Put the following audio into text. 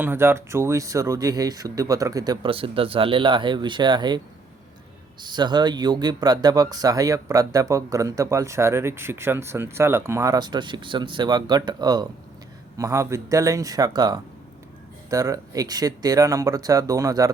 2024 रोजी हे शुद्धीपत्रक इथे प्रसिद्ध झालेलं आहे. विषय आहे सहयोगी प्राध्यापक, सहाय्यक प्राध्यापक, ग्रंथपाल, शारीरिक शिक्षण संचालक, महाराष्ट्र शिक्षण सेवा गट अ, महाविद्यालयीन शाखा. तर 113 नंबरचा 2000.